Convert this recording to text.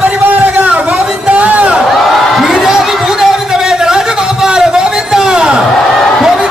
పరిపాలక Govinda, Sridevi Bhudevi Sametha Rajagopala Govinda.